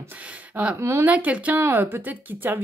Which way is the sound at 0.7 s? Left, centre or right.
Right.